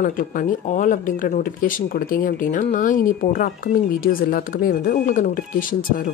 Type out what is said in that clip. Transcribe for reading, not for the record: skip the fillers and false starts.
Click பண்ணி all அப்படிங்கிற notification கொடுத்தீங்க அப்படின்னா நான் இனி போடுற அப்கமிங் வீடியோஸ் எல்லாத்துக்குமே வந்து உங்களுக்கு நோட்டிஃபிகேஷன்ஸ் வரும்.